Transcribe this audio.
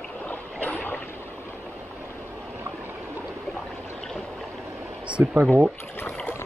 C'est pas gros.